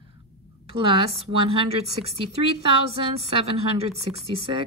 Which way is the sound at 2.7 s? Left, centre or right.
Centre.